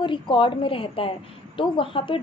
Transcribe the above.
Record में रहता है, तो वहाँ पे।